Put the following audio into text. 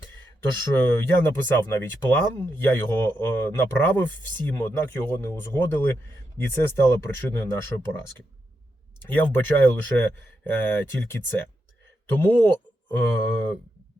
Тож я написав навіть план, я його направив всім, однак його не узгодили, і це стало причиною нашої поразки. Я вбачаю лише тільки це. Тому.